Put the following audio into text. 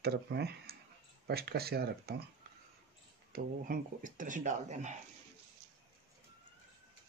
तरफ मैं फर्स्ट का सिरा रखता हूँ, तो हमको इस तरह से डाल देना है।